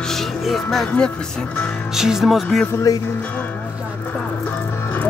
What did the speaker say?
She is magnificent. She's the most beautiful lady in the world, no doubt about it.